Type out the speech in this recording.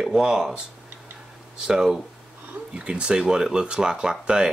It was. So you can see what it looks like that.